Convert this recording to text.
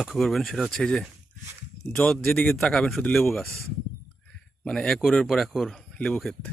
লক্ষ্য করবেন সেটা হচ্ছে যে যেদিকে তাকাবেন শুধু লেবু গাছ, মানে একরের পর একর লেবু ক্ষেত।